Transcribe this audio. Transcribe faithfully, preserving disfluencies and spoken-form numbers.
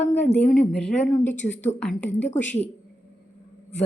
దేవుని మిర్రర్ నుండి చూస్తూ అంటుంది ఖుషి.